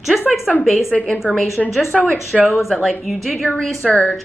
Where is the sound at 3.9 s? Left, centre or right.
Left.